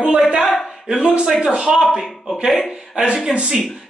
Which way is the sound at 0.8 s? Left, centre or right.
Right.